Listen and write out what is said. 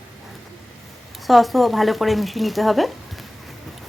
সসও ভালো করে মিশিয়ে নিতে হবে।